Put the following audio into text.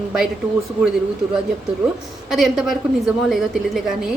బయట టూర్స్ కూడా తిరుగుతుర్రు అని చెప్తుర్రు. అది ఎంతవరకు నిజమో లేదో తెలియదులే కానీ.